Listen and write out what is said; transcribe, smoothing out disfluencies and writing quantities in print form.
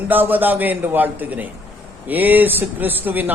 உண்டாவதாக என்று வாழ்த்துகிறேன். இயேசு கிறிஸ்துவின்.